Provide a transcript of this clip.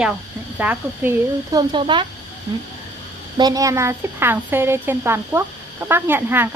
Giá cực kỳ yêu thương cho bác. Bên em ship hàng CD trên toàn quốc. Các bác nhận hàng.